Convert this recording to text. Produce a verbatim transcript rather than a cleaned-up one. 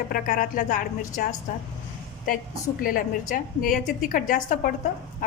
प्रकारातल्या जाड मिरच्या असतात, त्या सुकलेल्या मिरच्या, म्हणजे याचे तिखट जास्त पडतं.